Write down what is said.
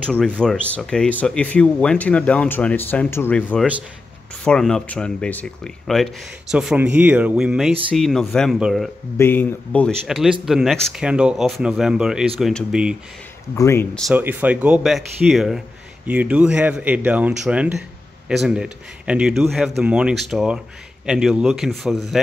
To reverse, okay? So if you went in a downtrend, it's time to reverse for an uptrend, basically, right? So from here, we may see November being bullish. At least the next candle of November is going to be green. So if I go back here, you do have a downtrend, isn't it? And you do have the morning star, and you're looking for that.